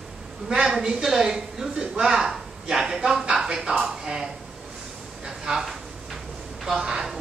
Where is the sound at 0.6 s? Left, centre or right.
Centre.